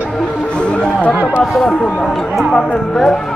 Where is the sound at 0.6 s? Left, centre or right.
Left.